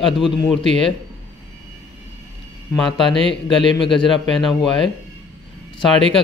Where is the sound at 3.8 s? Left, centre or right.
Left.